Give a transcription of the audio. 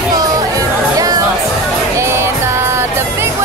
And the big